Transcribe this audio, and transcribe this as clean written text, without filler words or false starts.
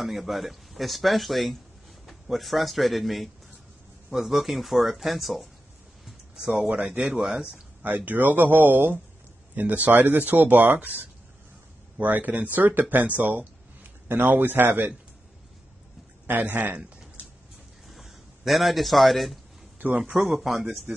Something about it. Especially what frustrated me was looking for a pencil. So what I did was I drilled a hole in the side of this toolbox where I could insert the pencil and always have it at hand. Then I decided to improve upon this